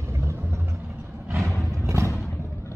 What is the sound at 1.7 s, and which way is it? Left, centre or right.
Music, right.